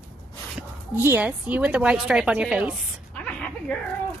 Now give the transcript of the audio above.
Yes, you with the white stripe on your face. I'm a happy girl.